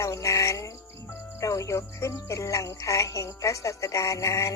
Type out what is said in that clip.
ล่านั้น เรายกขึ้นเป็นหลังคาแห่งพระศาสดานั้น